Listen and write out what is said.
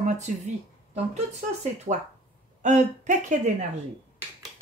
Comment tu vis. Donc, tout ça, c'est toi. Un paquet d'énergie.